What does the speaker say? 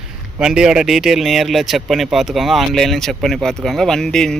வண்டியோட டீட்டெயில் நேரில் செக் பண்ணி பார்த்துக்கோங்க, ஆன்லைன்லையும் செக் பண்ணி பார்த்துக்கோங்க. வண்டி.